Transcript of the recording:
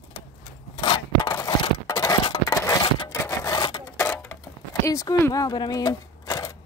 It's going well, but I mean,